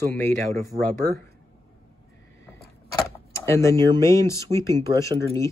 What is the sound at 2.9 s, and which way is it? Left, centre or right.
Keys jangling, centre.